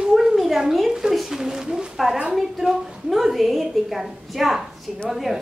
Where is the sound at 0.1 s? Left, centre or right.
Centre.